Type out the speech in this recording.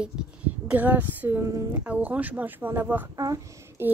Grâce à Orange, ben, je vais en avoir un. Et